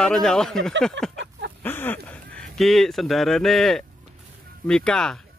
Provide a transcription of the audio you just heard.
Karo nyolong. Ki sendarane Mika.